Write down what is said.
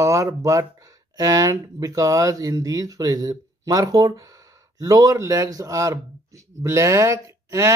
But, and, because in these phrases. Markhor lower legs are black.